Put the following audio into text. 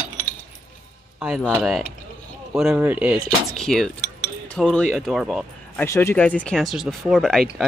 I love it. Whatever it is, it's cute. Totally adorable. I've showed you guys these canisters before, but I